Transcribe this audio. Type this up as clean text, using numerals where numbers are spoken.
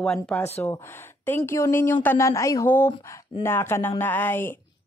Pa. So thank you ninyong tanan. I hope na kanang naay.